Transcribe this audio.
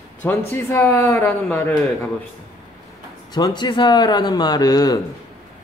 전치사라는 말을 가봅시다. 전치사라는 말은